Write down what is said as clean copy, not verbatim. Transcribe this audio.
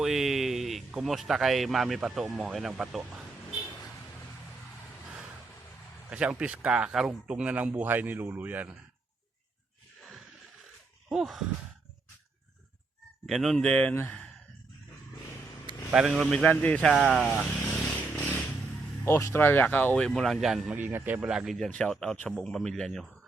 Eh, kumusta kay Mami Pato mo, kay nang Pato. Kasi ang piska, karugtong na ng buhay ni Lolo yan. Huh. Ganun din. Parang Romy Grande sa Australia, ka-uwi mo lang dyan. Mag-ingat kayo palagi dyan. Shout out sa buong pamilya nyo.